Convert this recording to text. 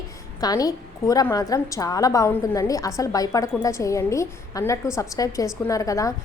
కానీ కూర మాత్రం చాలా బాగుంటుందండి, అసలు భయపడకుండా చేయండి. అన్నట్టు సబ్స్క్రైబ్ చేసుకున్నారు కదా.